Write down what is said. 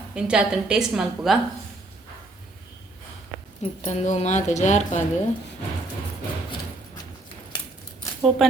ಇಂಚಾತನ್ taste ಮಲ್ಪುಗ. ಇತ್ತೊಂದು ಮಾತ ಜಾರ್ಪಾದು. Open.